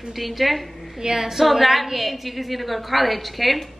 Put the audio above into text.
From danger? Yeah. So that means you guys need to go to college, okay?